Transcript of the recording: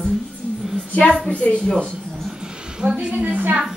Сейчас, Пуся, идём. Вот именно сейчас.